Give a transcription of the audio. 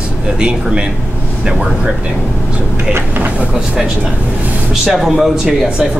The increment that we're encrypting. So pay close attention to that. There's several modes here. You got cipher.